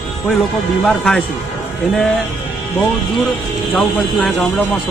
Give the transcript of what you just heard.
કોઈ લોકો બીમાર થાય છે, એને બહુ દૂર જવું પડતું હોય ગામડામાં.